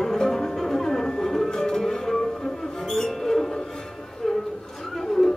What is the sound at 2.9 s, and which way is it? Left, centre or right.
Music, centre.